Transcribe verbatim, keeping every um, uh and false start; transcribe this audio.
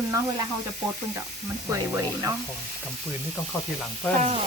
เนาะเวลาเราจะโปดมันจะมันเปื่อยเวยเนาะ ครับผมกำปืนนี่ต้องเข้าทีหลังเปิ้ล เจ้า